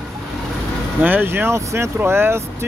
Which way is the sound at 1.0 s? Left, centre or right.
Right.